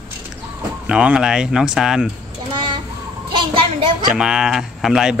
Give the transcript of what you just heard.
น้องอะไรน้องซัน จะมาแข่งกันเหมือนเดิมครับ จะมาทำอะไร